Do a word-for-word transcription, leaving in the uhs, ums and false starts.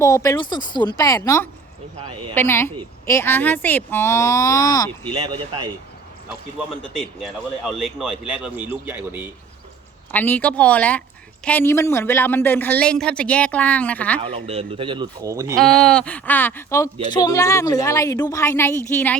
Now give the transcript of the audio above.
โปรเป็นรู้สึก ศูนย์แปด เนาะ ไม่ใช่ เป็นไง เอ อาร์ ห้าสิบ อ๋อ ทีแรกก็จะใส่ เราคิดว่ามันจะติดไง เราก็เลยเอาเล็กหน่อยทีแรกเรามีลูกใหญ่กว่านี้ อันนี้ก็พอแล้ว แค่นี้มันเหมือนเวลามันเดินคันเร่งแทบจะแยกล่างนะคะ เช้าลองเดินดูถ้าจะหลุดโค้งบางที เออ อ่ะก็ เดี๋ยว ช่วงล่างหรืออะไรเดี๋ยวดูภายในอีกทีนะ